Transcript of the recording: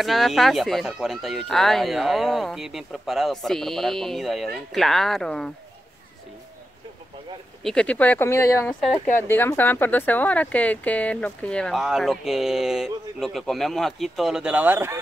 Nada fácil. A pasar 48 horas allá, hay que ir bien preparado para preparar comida allá adentro. Claro. Sí. ¿Y qué tipo de comida llevan ustedes? Que digamos que van por 12 horas, ¿qué es lo que llevan? Ah, lo que comemos aquí todos los de la barra.